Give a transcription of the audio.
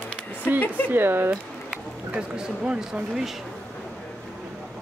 Si, si. Qu'est-ce que c'est bon les sandwichs.